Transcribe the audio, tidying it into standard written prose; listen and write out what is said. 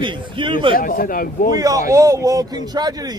Human. Yes, I said I won't We are all walking tragedy.